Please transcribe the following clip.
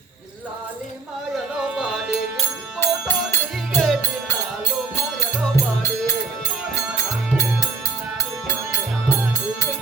ఇల్లాలి మాయలో పాడి ఇంపుతో తిరిగేటిల్లాలు మాయలో పాడి.